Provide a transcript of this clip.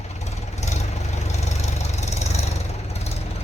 (no speech)